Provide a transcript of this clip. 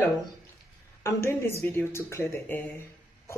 Hello, I'm doing this video to clear the air.